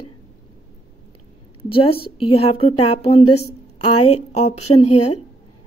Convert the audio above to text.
Just you have to tap on this I option here.